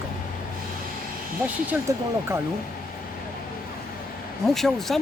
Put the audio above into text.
Właściciel tego lokalu musiał